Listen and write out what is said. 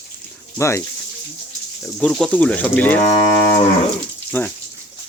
ভাই, গরু কতগুলো সব মিলিয়ে? হ্যাঁ।